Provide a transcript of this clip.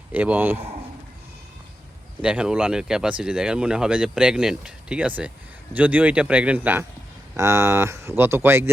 এবং দেখেন উলানের ক্যাপাসিটি দেখেন, মনে হবে যে প্রেগনেন্ট, ঠিক আছে? যদিও এটা প্রেগনেন্ট না, গত কয়েকদিন।